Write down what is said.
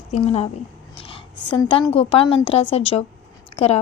म्हणावी. संतान गोपाळ मंत्राचा जप करावा.